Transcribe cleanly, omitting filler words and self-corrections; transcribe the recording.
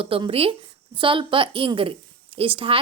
ಕೊತ್ತಂಬರಿ, ಸ್ವಲ್ಪ ಇಂಗ್ರಿ ಇಷ್ಟು.